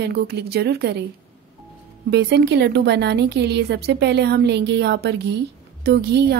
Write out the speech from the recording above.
को क्लिक जरूर करें। बेसन के लड्डू बनाने के लिए सबसे पहले हम लेंगे यहाँ पर घी। तो घी।